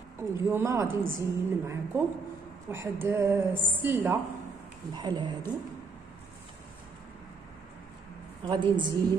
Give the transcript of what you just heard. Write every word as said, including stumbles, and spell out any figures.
اليوم غادي نزين معكم واحد السلة بحال هادو، غادي نزين.